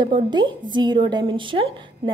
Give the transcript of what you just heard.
About the zero dimensional.